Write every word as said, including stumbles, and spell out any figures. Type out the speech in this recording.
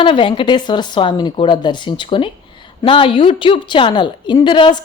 వెంకటేశ్వర స్వామిని కూడా దర్శించుకొని నా యూట్యూబ్ ఛానల్ ఇందిరాస్.